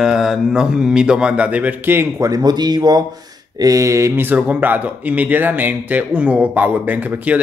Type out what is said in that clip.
Non mi domandate perché, in quale motivo, e mi sono comprato immediatamente un nuovo power bank, perché io